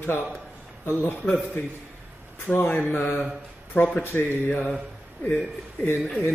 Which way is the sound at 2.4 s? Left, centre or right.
Left.